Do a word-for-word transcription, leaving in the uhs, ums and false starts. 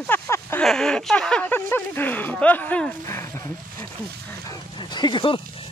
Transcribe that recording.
Siguro.